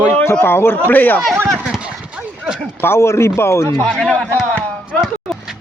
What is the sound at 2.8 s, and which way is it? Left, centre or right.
Speech, left.